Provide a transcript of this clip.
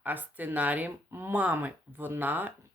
А сценарієм мами. Вона.